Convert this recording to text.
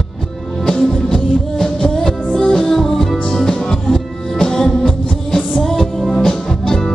You could be the person I want you to be, hiding in plain sight.